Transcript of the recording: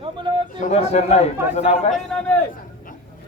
सुदर्शन नाही, त्याचं नाव काय?